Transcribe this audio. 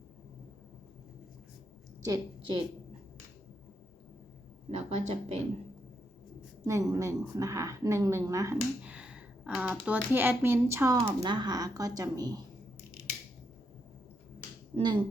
77แล้วก็จะเป็น 11 นะคะ 11 นะคะ ตัวที่แอดมินชอบนะคะก็จะมี 1